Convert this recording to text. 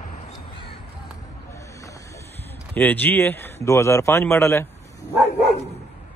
ये जी है, 2005 मॉडल है।